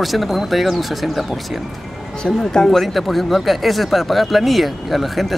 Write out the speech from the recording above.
Por ejemplo, está llegando un 60%. Un 40% no alcanza. Ese es para pagar planilla a la gente.